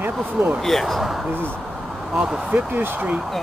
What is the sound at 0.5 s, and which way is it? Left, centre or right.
Speech, centre.